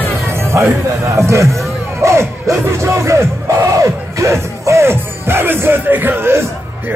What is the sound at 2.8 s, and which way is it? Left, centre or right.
Speech, right.